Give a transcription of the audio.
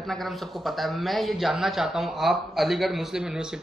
घटनाक्रम सबको पता है। मैं ये जानना चाहता हूँ, आप अलीगढ़ मुस्लिम यूनिवर्सिटी।